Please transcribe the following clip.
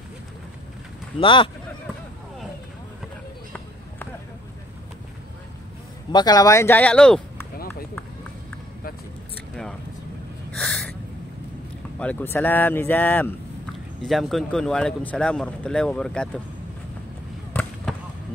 Nah. Bakal labayan jaya lu. Kenapa itu? Taci. Ya. Waalaikumsalam, Nizam. Nizam Kun Kun, waalaikumsalam warahmatullahi wabarakatuh.